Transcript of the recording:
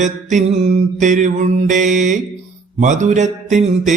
തെരുവുണ്ടേ, മധുരത്തിൻ.